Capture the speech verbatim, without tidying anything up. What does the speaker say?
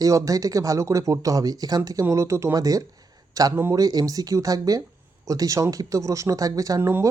এই অধ্যায়টাকে ভালো করে পড়তে হবে। এখান থেকে মূলত তোমাদের চার নম্বরে এমসিকিউ থাকবে, অতি সংক্ষিপ্ত প্রশ্ন থাকবে চার নম্বর।